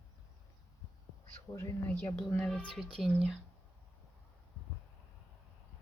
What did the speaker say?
Схожий на яблуневе цвітіння.